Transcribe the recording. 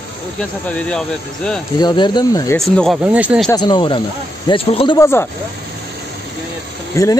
O'tgan safar video berdingiz-ku. Video berdimmi? Esimda qolib, nechtasini overaman. Necha pul qildi bozor? 27. Yili.